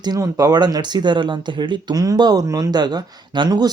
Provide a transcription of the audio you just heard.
ಒಂದು ಪವಾಡ ನಡೆಸಿದಾರಲ್ಲ ಅಂತ ಹೇಳಿ ತುಂಬ ಅವ್ರು ನೊಂದಾಗ ನನಗೂ.